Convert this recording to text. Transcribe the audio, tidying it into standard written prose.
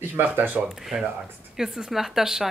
Ich mach das schon, keine Angst. Justus macht das schon.